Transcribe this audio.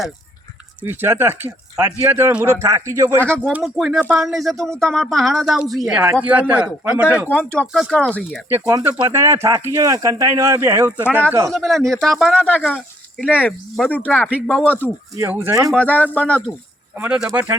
વિશ્વાસ રાખે. સાચી વાત, હવે હું તો થાકી ગયો ભાઈ. આખા ગામમાં કોઈને પાણ નહીં જતો, હું તમારા પહાડ જ આવું છું યાર. એ સાચી વાત કોમ હોય તો. છે. પણ અને તમે કોમ ચોક્કસ કરો છો યાર. તે કોમ તો પતા ના, થાકી ગયો, કંટાળી ન બે એવું તો. પણ આ તો શું પેલા નેતા આવવાના હતા કે એટલે બધું ટ્રાફિક બહુ હતું. એવું છે એમ? બજાર જ બંધ હતું. અમારે તો જબર.